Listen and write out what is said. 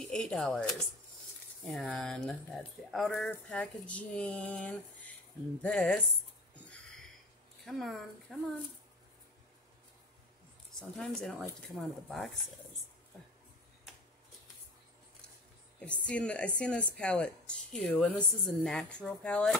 $8. And that's the outer packaging. And this, come on, come on. Sometimes they don't like to come out of the boxes. I've seen this palette too, and this is a natural palette.